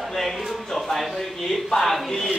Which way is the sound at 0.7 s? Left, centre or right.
Centre.